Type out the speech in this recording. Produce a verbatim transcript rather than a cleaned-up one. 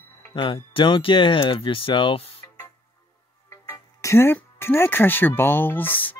Uh, don't get ahead of yourself. Can I, can I crush your balls?